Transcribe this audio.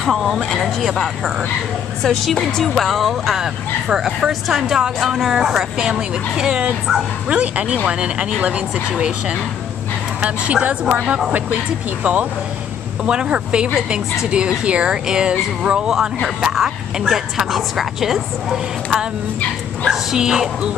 Calm energy about her. So she would do well for a first-time dog owner, for a family with kids, really anyone in any living situation. She does warm up quickly to people. One of her favorite things to do here is roll on her back and get tummy scratches. She